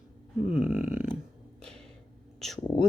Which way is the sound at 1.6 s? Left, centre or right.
Centre.